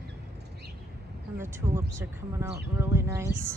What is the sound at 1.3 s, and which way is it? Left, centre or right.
Speech, centre.